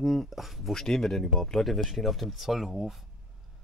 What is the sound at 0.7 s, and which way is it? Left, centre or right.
Speech, centre.